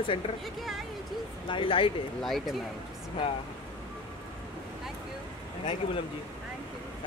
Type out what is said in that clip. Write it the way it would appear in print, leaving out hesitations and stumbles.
Centre. ये क्या है ये चीज? लाइट है। लाइट है मैम। हाँ। Thank you. Thank you Poonam ji. Thank you.